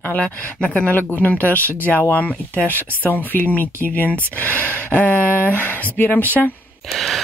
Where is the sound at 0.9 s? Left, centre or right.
Left.